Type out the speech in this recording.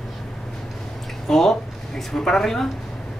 Oh, ahí se fue para arriba.